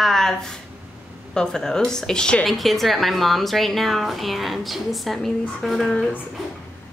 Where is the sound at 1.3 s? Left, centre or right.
Centre.